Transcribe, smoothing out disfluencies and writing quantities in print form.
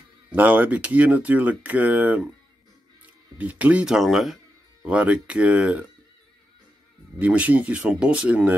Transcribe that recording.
Nou heb ik hier natuurlijk die cleat hangen, waar ik die machientjes van Bos in